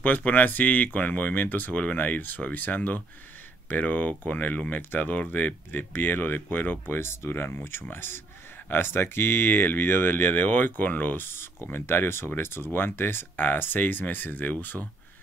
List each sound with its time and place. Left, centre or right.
0.0 s speech: left